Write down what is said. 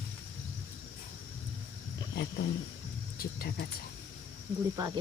একদম ঠিকঠাক আছে। গুড়ি পা।